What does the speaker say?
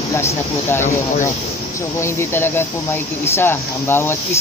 Plus na po tayo. Ano? So kung hindi talaga po makikiisa ang bawat isa.